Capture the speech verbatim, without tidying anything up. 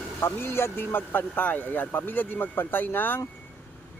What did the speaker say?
Pamilya Di Magpantay. Ayan, Pamilya Di Magpantay ng